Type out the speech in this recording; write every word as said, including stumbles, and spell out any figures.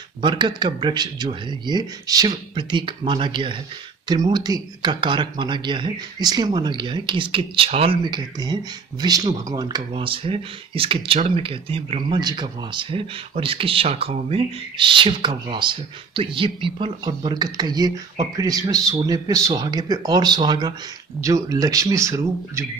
बरगद का वृक्ष जो है ये शिव प्रतीक माना गया है, त्रिमूर्ति का कारक माना गया है। इसलिए माना गया है कि इसके छाल में कहते हैं विष्णु भगवान का वास है, इसके जड़ में कहते हैं ब्रह्मा जी का वास है और इसकी शाखाओं में शिव का वास है। तो ये पीपल और बरगद का ये, और फिर इसमें सोने पे सुहागे पे और सुहागा, जो लक्ष्मी स्वरूप जो।